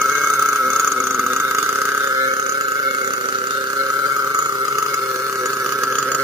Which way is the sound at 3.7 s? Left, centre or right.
Right.